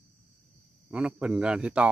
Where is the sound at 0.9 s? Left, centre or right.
Centre.